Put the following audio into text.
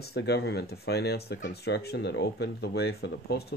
The government to finance the construction that opened the way for the postal.